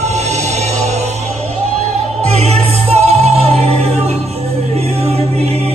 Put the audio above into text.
It's for you to be.